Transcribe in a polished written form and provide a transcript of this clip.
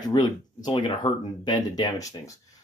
Really, it's only going to hurt and bend and damage things.